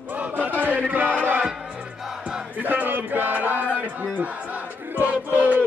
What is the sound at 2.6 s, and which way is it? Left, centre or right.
Music, right.